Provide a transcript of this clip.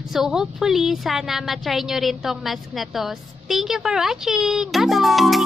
So hopefully, sana matry nyo rin tong mask na to. Thank you for watching! Bye-bye!